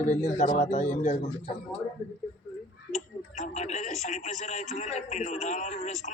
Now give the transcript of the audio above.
వెళ్ళిన తర్వాత ఏం జరిగి ఉండొచ్చు? నాకు అట్లే స్టడీ ప్రెషర్ అవుతుందని చెప్పిండు. దానివల్ల వేసుకుని.